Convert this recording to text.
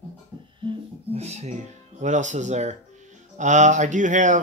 Let's see. What else is there? I do have